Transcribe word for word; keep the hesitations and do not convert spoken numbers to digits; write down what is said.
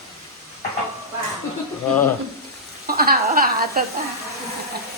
હા. હાથ હતા.